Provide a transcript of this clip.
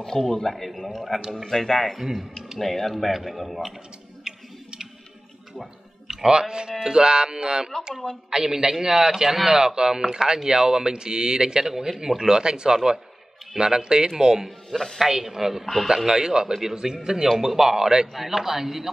Khô lại nó ăn nó dai dai. Này ăn mềm lại ngọt ngọt. Đó, thực sự là anh em mình đánh chén được khá là nhiều và mình chỉ đánh chén được hết một lửa thanh sườn thôi mà đang tê hết mồm, rất là cay, thuộc dạng ngấy rồi bởi vì nó dính rất nhiều mỡ bò ở đây.